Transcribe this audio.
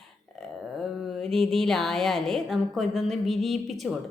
രീതിയിലായാൽ നമുക്കിതൊന്ന് വിരിയിപ്പിച്ച് കൊടുക്കാം.